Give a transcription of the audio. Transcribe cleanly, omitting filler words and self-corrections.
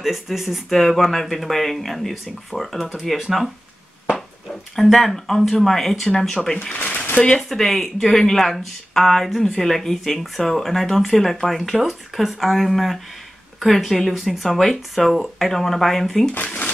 This is the one I've been wearing and using for a lot of years now. And then onto my H&M shopping. So yesterday during lunch I didn't feel like eating, and I don't feel like buying clothes because I'm currently losing some weight, so I don't want to buy anything.